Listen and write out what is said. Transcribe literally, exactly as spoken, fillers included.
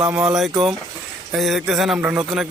আসসালামু আলাইকুম। এই যে দেখতেছেন, আমরা নতুন এক।